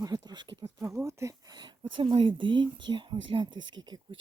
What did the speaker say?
Може, трошки підполоти. Оце мої диньки. Ось гляньте, скільки куч.